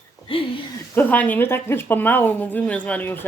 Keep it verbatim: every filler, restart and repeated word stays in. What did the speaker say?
Kochani, my tak już pomału mówimy z Mariuszem.